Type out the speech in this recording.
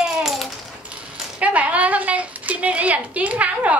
Các bạn ơi, hôm nay Chinny đã giành chiến thắng rồi.